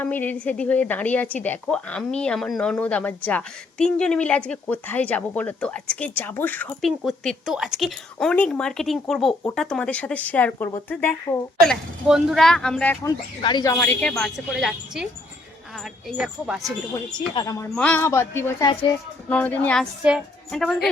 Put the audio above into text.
আমি রেডি সেডি হয়ে দাঁড়িয়ে আছি। দেখো আমি, আমার ননদ, আমার যা, তিনজনে মিলে আজকে কোথায় যাব বলো তো? আজকে যাব শপিং করতে। তো আজকে অনেক মার্কেটিং করব, ওটা তোমাদের সাথে শেয়ার করব। তো দেখো বন্ধুরা, আমরা এখন গাড়ি জমা রেখে বাসে করে যাচ্ছি। আর এই দেখো বাসে উঠে পড়েছি, আর আমার মা বদ্দি বসে আছে, ননদিনী আসছে। এটা বলতে।